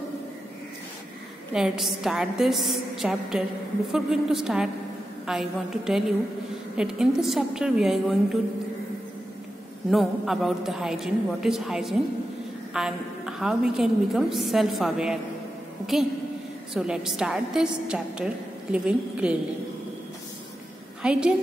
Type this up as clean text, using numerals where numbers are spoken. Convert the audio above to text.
Let's start this chapter. Before going to start, I want to tell you that in this chapter we are going to know about the hygiene, what is hygiene and how we can become self-aware. Okay, so let's start this chapter, Living Cleanly. Hygiene.